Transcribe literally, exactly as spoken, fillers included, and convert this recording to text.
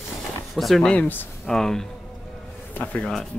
What's their names? Um, I forgot.